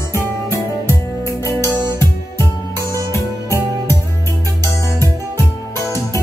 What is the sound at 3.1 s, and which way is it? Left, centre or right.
Music, left.